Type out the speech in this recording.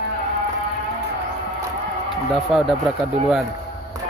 Dava udah berangkat duluan.